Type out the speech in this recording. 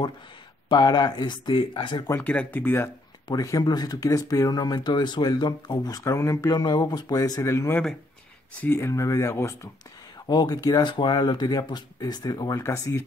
Para hacer cualquier actividad. Por ejemplo, si tú quieres pedir un aumento de sueldo o buscar un empleo nuevo, pues puede ser el 9, ¿sí? El 9 de agosto. O que quieras jugar a la lotería, pues, o al casino.